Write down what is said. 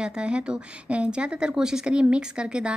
जाता है। तो ज़्यादातर कोशिश करिए मिक्स करके दाल।